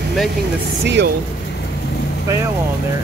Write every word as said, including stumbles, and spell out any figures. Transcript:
Making the seal fail on there.